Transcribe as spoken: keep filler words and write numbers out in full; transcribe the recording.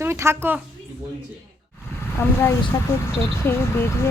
তুমি থাকো। আমরা ঈশাকে দেখে বেরিয়ে।